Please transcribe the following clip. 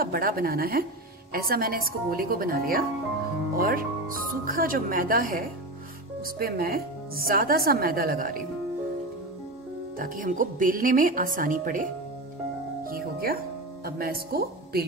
बड़ा बनाना है, ऐसा मैंने इसको गोले को बना लिया। और सूखा जो मैदा है उस पे मैं ज्यादा सा मैदा लगा रही हूँ ताकि हमको बेलने में आसानी पड़े। ये हो गया। अब मैं इसको बेल।